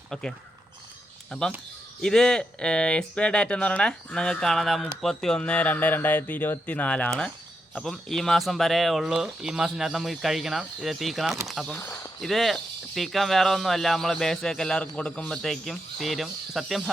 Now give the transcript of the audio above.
Okay, അപ്പം ഇത് expire date എന്ന് പറയുന്നത് നിങ്ങൾക്ക് കാണാം 31/2/2024. അപ്പം ഈ മാസം വരെ ഉള്ളൂ. ഈ മാസത്തിനകത്ത് നമുക്ക് കഴിക്കണം, ഇത് തീക്കണം. അപ്പം ഇത് തീക്കാൻ വേറെ ഒന്നുമല്ല, നമ്മളെ ബേസൊക്കെ എല്ലാവർക്കും കൊടുക്കുമ്പോഴത്തേക്കും തീരും. സത്യം.